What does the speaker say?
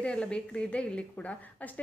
ಎಲ್ಲ ಬೇಕ್ರಿ ಇದೆ ಇಲ್ಲಿ ಕೂಡ ಅಷ್ಟೇ.